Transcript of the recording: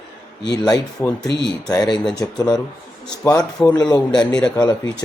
ఈ light phone 3 తయారైందని చెప్తున్నారు. Smart ఫోన్లలో ఉండే అన్ని రకాల ఫీచర్.